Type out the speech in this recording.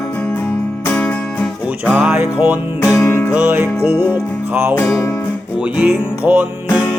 ผู้ชายคนหนึ่งเคยคุกเข่า ผู้หญิงคนหนึ่ง